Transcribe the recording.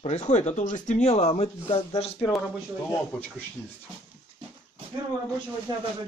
Происходит, а то уже стемнело, а мы даже с первого рабочего дня. Лампочка ж есть. С первого рабочего дня даже.